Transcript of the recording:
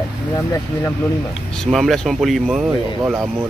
1995. 1995. Ya Allah, lama.